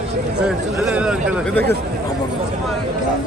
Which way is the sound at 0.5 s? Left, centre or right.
Centre.